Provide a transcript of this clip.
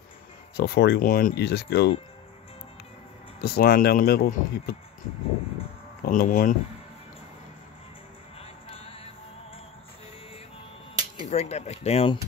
So 41, you just go this line down the middle, you put on the 1. You bring that back down.